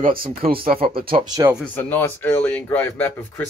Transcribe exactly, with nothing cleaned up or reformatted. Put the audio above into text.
We've got some cool stuff up the top shelf. This is a nice early engraved map of Chris.